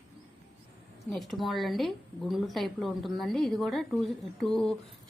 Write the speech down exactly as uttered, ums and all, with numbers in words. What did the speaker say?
Next model అండి, గుండ్లు టైప్లో ఉంటుందండి. ఇది కూడా టూ టూ.